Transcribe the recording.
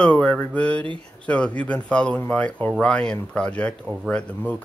Hello everybody. So if you've been following my Orion project over at the Mook